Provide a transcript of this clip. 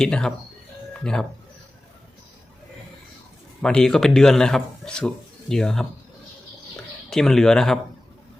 นะครับ นี่ครับ บางทีก็เป็นเดือนนะครับสุเหยื่อครับ ที่มันเหลือนะครับ